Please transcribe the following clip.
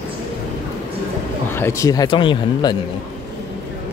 哇，其实台中也很冷呢。